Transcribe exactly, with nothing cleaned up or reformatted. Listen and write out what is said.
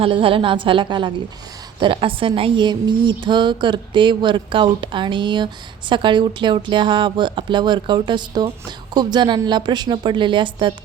झालं झालं नाचायला का लागले? तर असं नाही आहे, मी इथं करते वर्कआउट आणि सकाळी उठल्या उठल्या हा व आपला वर्कआउट असतो. खूप जणांना प्रश्न पडलेले असतात.